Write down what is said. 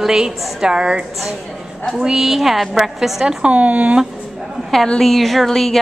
Late start. We had breakfast at home, had leisurely.